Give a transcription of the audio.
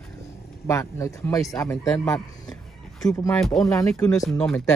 បាទនៅថ្មីស្អាតមែនតើបាទជួបប្រម៉ែបងប្អូនឡាននេះគឺនៅសំណុំមែនតើ។